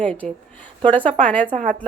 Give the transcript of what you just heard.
घ्यायचे. थोडासा पाण्याचा हात.